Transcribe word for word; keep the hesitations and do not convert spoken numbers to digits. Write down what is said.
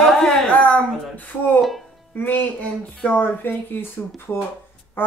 Um, for me and Sean, thank you support.